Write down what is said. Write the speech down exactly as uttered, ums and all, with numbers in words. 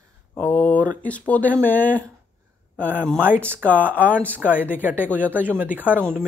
और इस पौधे में माइट्स का, आंट्स का ये देखिए अटैक हो जाता है, जो मैं दिखा रहा हूँ।